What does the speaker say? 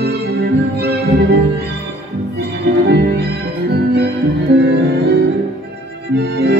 (no speech)